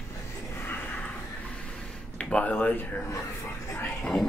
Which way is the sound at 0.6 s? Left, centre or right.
Left.